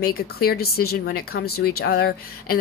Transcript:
Make a clear decision when it comes to each other, and